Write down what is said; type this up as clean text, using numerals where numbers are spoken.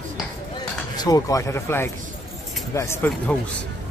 The tour guide had a flag that spooked the horse.